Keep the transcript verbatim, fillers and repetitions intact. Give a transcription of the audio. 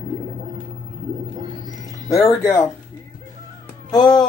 There we go. Oh.